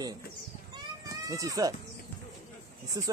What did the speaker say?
你几岁？你4岁。